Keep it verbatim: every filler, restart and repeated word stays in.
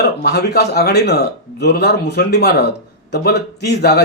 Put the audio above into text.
महाविकास आघाडीनं जोरदार मुसंडी मारत तब्बल तीस जागा.